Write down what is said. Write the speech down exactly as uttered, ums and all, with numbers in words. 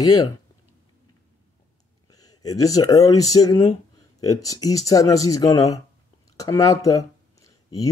Here. Is this an early signal that he's telling us he's gonna come out the